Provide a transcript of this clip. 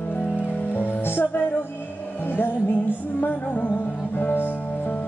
Saber oír a mis manos.